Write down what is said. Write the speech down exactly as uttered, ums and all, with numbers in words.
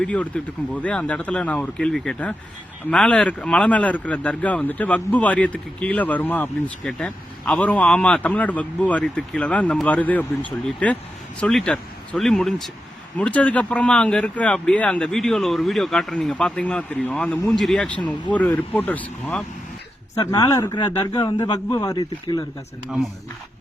Video எடுத்துக்கிட்டு இருக்கும்போது அந்த இடத்துல நான் ஒரு கேள்வி கேட்டேன். மேலே இருக்க மலை மேலே இருக்கிற தர்கா வந்துட்டு வக்பு வாரியத்துக்கு கீழே வருமா அப்படின்னு கேட்டேன். அவரும் ஆமா, தமிழ்நாடு வக்பு வாரியத்துக்கு கீழே தான் இந்த வருது அப்படின்னு சொல்லிட்டு சொல்லிட்டார். சொல்லி முடிஞ்சுச்சு. முடிச்சதுக்கு அப்புறமா அங்க இருக்கிற அப்படியே அந்த வீடியோல ஒரு வீடியோ காட்டுறேன், நீங்க பாத்தீங்கன்னா தெரியும் அந்த மூஞ்சி ரியாக்ஷன் ஒவ்வொரு ரிப்போர்ட்டர்ஸுக்கும். சார், மேல இருக்கிற தர்கா வந்து வக்பு வாரியத்துக்கு கீழே இருக்கா சார்? ஆமாங்க.